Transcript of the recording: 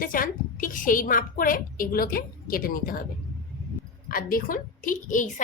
চান ঠিক সেই মাপ করে এগুলোকে কেটে নিতে হবে। আর দেখুন ঠিক এই।